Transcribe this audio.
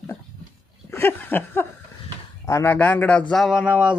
આના ગાંગડા જવાના.